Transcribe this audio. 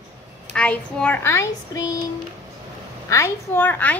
I for ice cream. I for